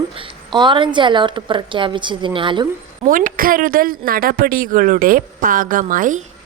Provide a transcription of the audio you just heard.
Orange alert പ്രഖ്യാപിച്ചതിനാലും മുൻകരുതൽ നടപടികളുടെ ഭാഗമായി.